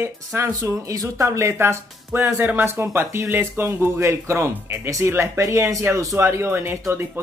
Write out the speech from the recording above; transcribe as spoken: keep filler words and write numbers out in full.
Samsung y sus tabletas puedan ser más compatibles con Google Chrome, es decir, la experiencia de usuario en estos dispositivos.